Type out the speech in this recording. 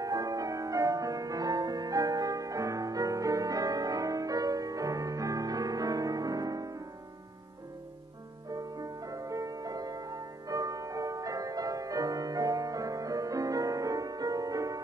(no speech)